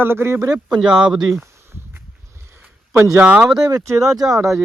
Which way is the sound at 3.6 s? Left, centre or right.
Right.